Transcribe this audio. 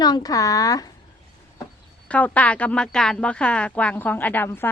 น้องขา เข้าตากรรมการบ่ค่ะ กวางของอดัมฟา